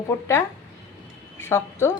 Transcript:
ওপরটা শক্ত।